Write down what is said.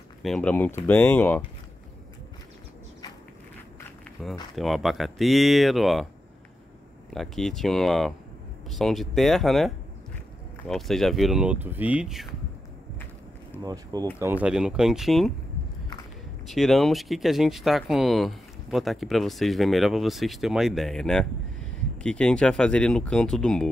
Lembra muito bem, ó. Tem um abacateiro, ó. Aqui tinha uma porção de terra, né? Igual vocês já viram no outro vídeo. Nós colocamos ali no cantinho. Tiramos. O que que a gente tá com... Vou botar aqui pra vocês verem melhor, pra vocês terem uma ideia, né? O que que a gente vai fazer ali no canto do muro?